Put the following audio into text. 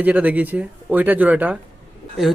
যেটা দেখিয়েছে ওইটা জোড়াটা। এই।